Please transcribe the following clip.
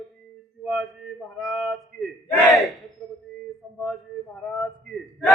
शिवाजी महाराज की जय. छत्रपती संभाजी महाराज की.